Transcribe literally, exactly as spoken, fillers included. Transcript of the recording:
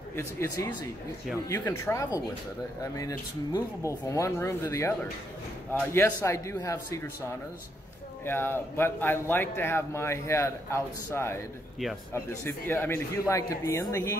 It's, it's easy. You, Yeah. You can travel with it. I mean, it's movable from one room to the other. Uh, yes, I do have cedar saunas, uh, but I like to have my head outside Yes. of this. If, I mean, if you like to be in the heat,